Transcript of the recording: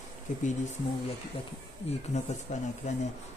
Kipindi Smoove i Knuckles pana ekranie.